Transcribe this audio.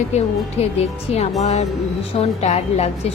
থেকে উঠে দেখছি আমার ভীষণ টায়ার্ড লাগছে।